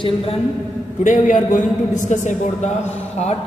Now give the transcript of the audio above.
Children, today we are going to discuss about the heart.